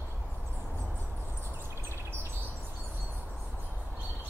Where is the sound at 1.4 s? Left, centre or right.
Right.